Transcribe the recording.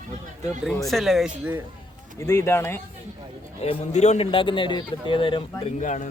Drinks അല്ലേ guys ഇത്? ഇതാണ് മുന്തിരി കൊണ്ട് ഉണ്ടാക്കുന്ന ഒരു പ്രത്യേകതരം ഡ്രിങ്കാണ്.